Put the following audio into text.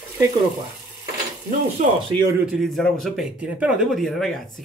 Eccolo qua. Non so se io riutilizzerò questo pettine, però devo dire, ragazzi,